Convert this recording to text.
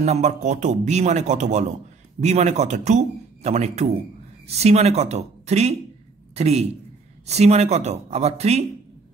Number কত? B মানে কত বলো? বি মানে কত? 2, তার মানে 2। সি মানে কত? 3, 3। সি মানে কত? আবার 3।